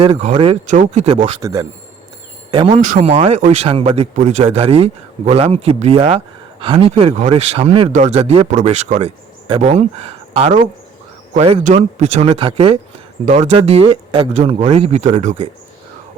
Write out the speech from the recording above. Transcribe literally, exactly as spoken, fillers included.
ঘরের চৌকিতে বসতে দেন। এমন সময় ওই সাংবাদিক পরিচয়ধারী গোলাম কিবরিয়া হানিফের ঘরের সামনের দরজা দিয়ে প্রবেশ করে এবং আরও কয়েকজন পিছনে থাকে। দরজা দিয়ে একজন ঘরের ভিতরে ঢুকে।